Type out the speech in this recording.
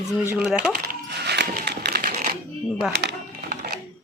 জিনিসগুলো দেখো, বাহ।